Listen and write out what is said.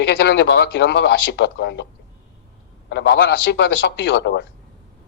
দেখেছিলেন যে বাবা কিরম ভাবে আশীর্বাদ করেন লোককে, মানে বাবার আশীর্বাদে সবকিছু হতে পারে।